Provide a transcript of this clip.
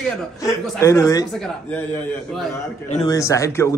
Anyway. Yeah. Anyway, saaxiibkii ugu.